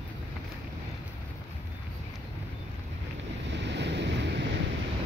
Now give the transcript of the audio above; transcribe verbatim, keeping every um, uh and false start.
(no speech)